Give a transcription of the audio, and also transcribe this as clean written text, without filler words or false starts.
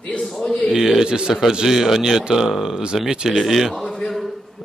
И эти сахаджи, они это заметили и